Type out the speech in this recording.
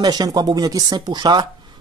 Mexendo com a bobina aqui sem puxar.